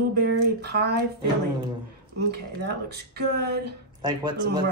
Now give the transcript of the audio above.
Blueberry pie filling. Okay, that looks good. Like what's